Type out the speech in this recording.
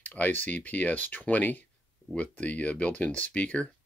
ICPS-20 with the built-in speaker.